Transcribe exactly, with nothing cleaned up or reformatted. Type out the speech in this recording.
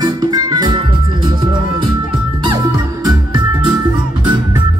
That's right.